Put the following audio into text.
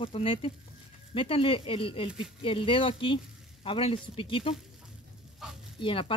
Cotonete. Métanle el dedo aquí, ábranle su piquito y en la parte.